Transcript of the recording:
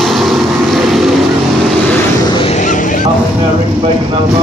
Ricky Bacon, Alabama.